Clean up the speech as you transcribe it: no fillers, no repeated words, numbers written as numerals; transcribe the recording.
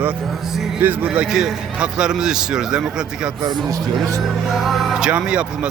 Biz buradaki haklarımızı istiyoruz, demokratik haklarımızı istiyoruz. Cami yapılması.